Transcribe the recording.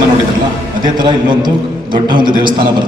ನೋಡಿದ್ರಲ್ಲ, ಅದೇ ಥರ ಇಲ್ಲೊಂದು ದೊಡ್ಡ ಒಂದು ದೇವಸ್ಥಾನ ಬರುತ್ತೆ.